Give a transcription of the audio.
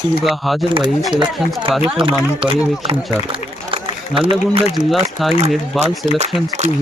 లుగా హాజరు అయి సెలక్షన్స్ కార్యక్రమాన్ని పర్యవేక్షించారు. నల్లగొండ జిల్లా స్థాయి net ball selections కు.